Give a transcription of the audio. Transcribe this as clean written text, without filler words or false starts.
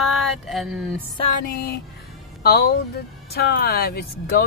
And sunny all the time. It's going.